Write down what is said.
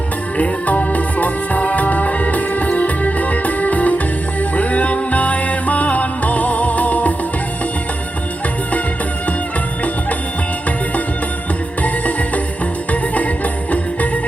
เบตงสดใส เมืองในม่านหมอก